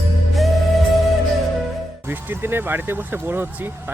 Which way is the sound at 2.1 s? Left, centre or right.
Right.